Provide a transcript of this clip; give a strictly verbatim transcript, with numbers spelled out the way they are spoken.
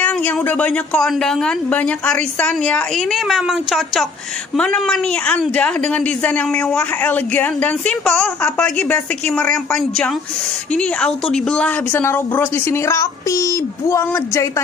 Yang udah banyak kondangan, banyak arisan ya. Ini memang cocok menemani Anda dengan desain yang mewah, elegan, dan simple. Apalagi basic khimar yang panjang. Ini auto dibelah, bisa naruh bros di sini, rapi banget jahitan.